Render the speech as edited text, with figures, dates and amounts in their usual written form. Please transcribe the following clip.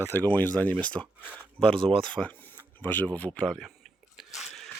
Dlatego moim zdaniem jest to bardzo łatwe warzywo w uprawie.